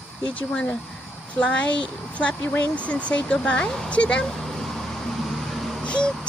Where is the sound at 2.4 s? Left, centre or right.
Left; by 4.4 s centre.